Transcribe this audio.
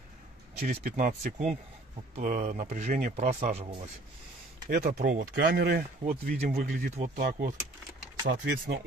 Через 15 секунд напряжение просаживалось. Это провод камеры. Вот видим, выглядит вот так вот. Соответственно,